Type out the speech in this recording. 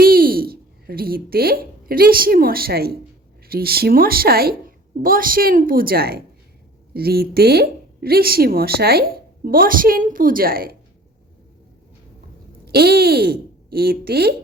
রি, রিতে ঋষিমশাই, ঋষিমশাই বসেন পূজায়। রিতে ঋষিমশাই বসেন পূজায়। এ, এতে।